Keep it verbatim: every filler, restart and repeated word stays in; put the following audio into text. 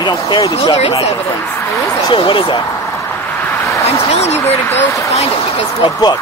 You don't care that you have No, there is evidence. imaginary friends. There is evidence. Sure, what is that? I'm telling you where to go to find it because what A book.